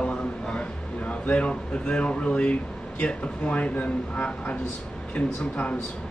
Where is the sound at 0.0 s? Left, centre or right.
Left.